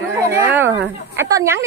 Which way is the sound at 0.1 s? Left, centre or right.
Centre.